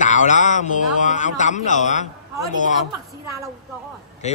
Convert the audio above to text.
Tàu đó mua áo tắm rồi á. Có mua không? Mặc xì ra đâu có. Thì.